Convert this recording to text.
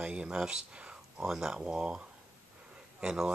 EMFs on that wall, and a lot.